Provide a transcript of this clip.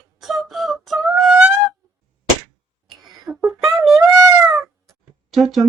정말? 오빠 미워.